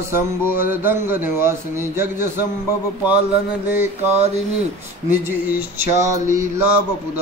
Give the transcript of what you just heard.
शंभु अर्धंग निवासिनी जगज संभव पालन ले कारिणी निज इच्छा लीला बपुदा।